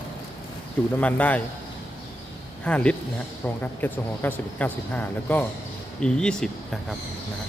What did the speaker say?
จุน้ำมันได้ 5 ลิตรนะฮะรองรับแก๊สโซฮอล์91 95 แล้วก็ E 20นะครับนะฮะ